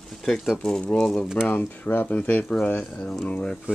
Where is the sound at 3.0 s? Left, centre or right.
Centre.